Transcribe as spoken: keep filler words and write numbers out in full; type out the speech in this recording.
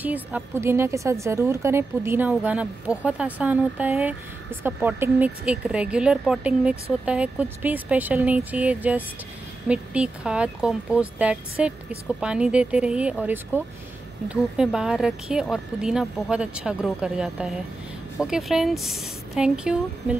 चीज़ आप पुदीना के साथ ज़रूर करें। पुदीना उगाना बहुत आसान होता है। इसका पॉटिंग मिक्स एक regular potting mix होता है, कुछ भी स्पेशल नहीं चाहिए, जस्ट मिट्टी, खाद, compost, that's it. इसको पानी देते रहिए और इसको धूप में बाहर रखिए और पुदीना बहुत अच्छा ग्रो कर जाता है। Okay friends, thank you. Mill.